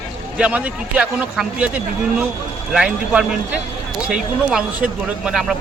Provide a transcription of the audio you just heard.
যে আমাদের কিছু এখনও খামতি আছে বিভিন্ন লাইন ডিপার্টমেন্টে, সেইগুলো মানুষের দৌড়ে মানে আমরা।